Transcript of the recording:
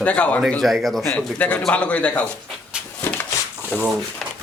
দেখাও অনেক জায়গা দর্শক দেখতে দেখাও, একটু ভালো করে দেখাও। এবং।